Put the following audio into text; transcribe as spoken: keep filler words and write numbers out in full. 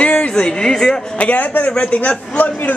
Seriously, did you see that? I got hit by the red thing that flung me to